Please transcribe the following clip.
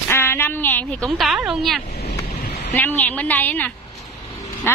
5.000 thì cũng có luôn nha. 5.000 bên đây nè. Đó.